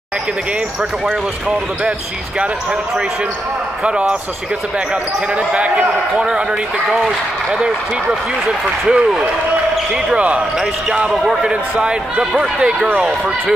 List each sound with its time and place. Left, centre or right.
1.9 s a man's voice: right
3.8 s a man's voice: centre
5.3 s a man's voice: right
6.9 s speech: centre
10.1 s a man's voice: right
11.1 s speech: centre
11.8 s speech: centre